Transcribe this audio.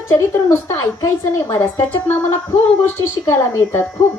चरित्र नुसतं ऐकायचं नाही महाराज, त्याच्यात आम्हाला खूप गोष्टी शिकायला मिळतात, खूप.